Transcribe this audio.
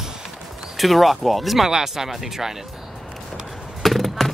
To the rock wall. This is my last time, I think, trying it.